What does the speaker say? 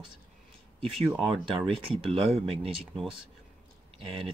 If you are directly below magnetic north and